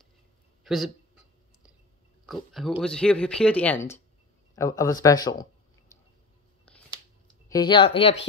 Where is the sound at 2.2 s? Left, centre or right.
Centre.